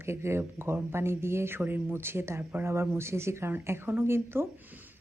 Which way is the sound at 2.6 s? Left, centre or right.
Right.